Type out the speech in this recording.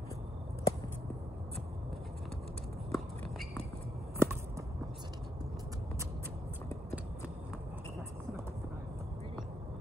Nice, nice, nice. Ready?